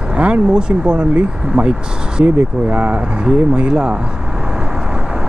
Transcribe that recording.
And most importantly mics. ये देखो यार, ये महिला।